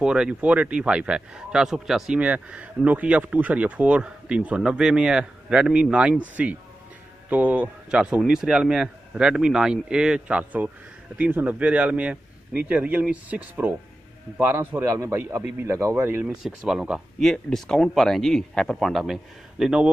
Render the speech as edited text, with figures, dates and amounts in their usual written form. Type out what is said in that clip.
4 है जी, 485 है, 485 में है। Nokia 2.4 390 में है। Redmi 9C तो 419 रियाल में है। Redmi 9A 390 रियाल में है। नीचे Realme 6 Pro 1200 रियाल में भाई अभी भी लगा हुआ है Realme 6 वालों का। ये डिस्काउंट पर है जी हाइपर पांडा में। Lenovo।